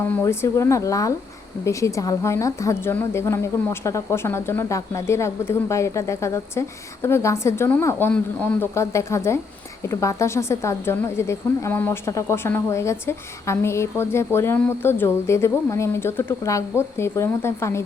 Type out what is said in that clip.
মরিচের গুঁড়ো না লাল, বেশি ঝাল হয় না, তার জন্য। দেখুন আমি এখন মশলাটা কষানোর জন্য ঢাকনা দিয়ে রাখবো। দেখুন বাইরেটা দেখা যাচ্ছে, তবে গাছের জন্য না অন্ধকার দেখা যায়, একটু বাতাস আছে তার জন্য। এই যে দেখুন আমার মশলাটা কষানো হয়ে গেছে। আমি এই পর্যায়ে পরিমাণ মতো জল দিয়ে দেবো, মানে আমি যতটুকু রাখবো সেই পরিমাণ মতো আমি পানি।